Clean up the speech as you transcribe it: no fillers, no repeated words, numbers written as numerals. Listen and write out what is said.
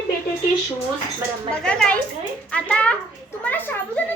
बेटे के शूज मरम्मत बघा गाईस, आता तुम्हाला साबुदाणा.